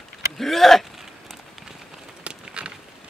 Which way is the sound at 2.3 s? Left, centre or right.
Right.